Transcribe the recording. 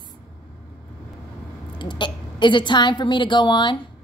Is it time for me to go on?